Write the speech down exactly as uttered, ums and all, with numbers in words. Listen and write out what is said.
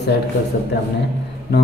Set कर सकते हैं अपने।